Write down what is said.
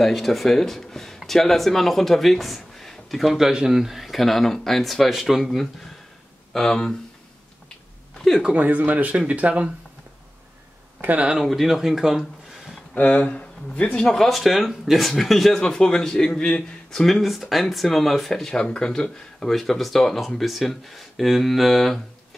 Leichter fällt. Tialda ist immer noch unterwegs. Die kommt gleich in, keine Ahnung, ein, zwei Stunden. Hier, guck mal, hier sind meine schönen Gitarren. Keine Ahnung, wo die noch hinkommen. Wird sich noch rausstellen. Jetzt bin ich erstmal froh, wenn ich irgendwie zumindest ein Zimmer mal fertig haben könnte. Aber ich glaube, das dauert noch ein bisschen. In